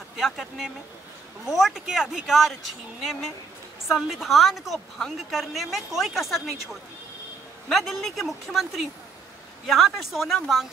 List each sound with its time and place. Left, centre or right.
0.2 s a woman's voice: centre
3.9 s a woman's voice: centre